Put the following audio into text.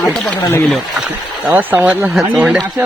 मासा पकडायला गेलो. तेव्हा समजलं ना. आणि हे मासे.